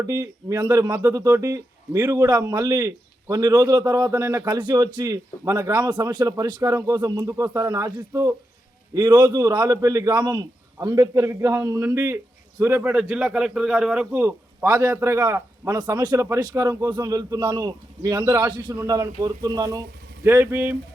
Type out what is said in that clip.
మీ అందరి మద్దతుతోటి మీరు కూడా మళ్ళీ కొన్ని రోజుల తర్వాతనైనా కలిసి వచ్చి మన గ్రామ సమస్యల పరిష్కారం కోసం ముందుకొస్తారని ఆశిస్తూ ఈరోజు రావులపల్లి గ్రామం అంబేద్కర్ విగ్రహం నుండి సూర్యాపేట జిల్లా కలెక్టర్ గారి వరకు పాదయాత్రగా మన సమస్యల పరిష్కారం కోసం వెళ్తున్నాను. మీ అందరి ఆశీస్సులు ఉండాలని కోరుతున్నాను. జై భీమ్.